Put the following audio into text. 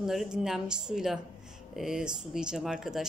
Bunları dinlenmiş suyla sulayacağım arkadaşlar.